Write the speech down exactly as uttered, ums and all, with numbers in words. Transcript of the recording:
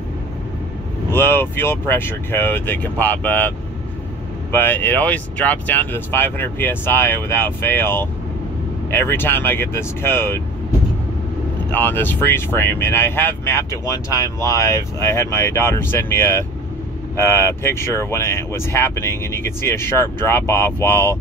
Low fuel pressure code that can pop up, but it always drops down to this five hundred P S I without fail every time I get this code on this freeze frame. And I have mapped it one time live. I had my daughter send me a, a picture of when it was happening, and you could see a sharp drop off while